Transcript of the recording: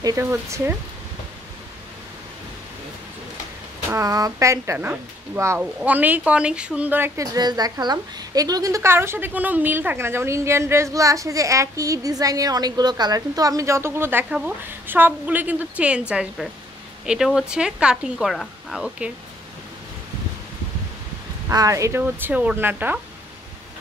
এটা হচ্ছে প্যান্টটা না? ওয়াও, অনেক অনেক সুন্দর একটা ড্রেস দেখালাম। এগুলো কিন্তু কারোর সাথে কোনো মিল থাকে না, যেমন ইন্ডিয়ান ড্রেসগুলো আসে যে একই ডিজাইনের অনেকগুলো কালার, কিন্তু আমি যতগুলো দেখাবো সবগুলো কিন্তু চেঞ্জ আসবে। এটা হচ্ছে কাটিং করা, ওকে। আর এটা হচ্ছে ওড়নাটা।